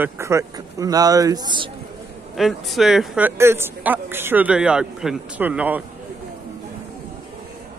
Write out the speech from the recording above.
A quick nose and see if it is actually open tonight.